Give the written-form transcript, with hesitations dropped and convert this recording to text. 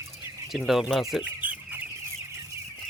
চিন্তা ভাবনা আছে।